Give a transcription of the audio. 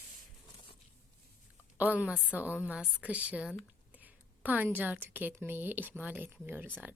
Olmazsa olmaz kışın pancar tüketmeyi ihmal etmiyoruz arkadaşlar.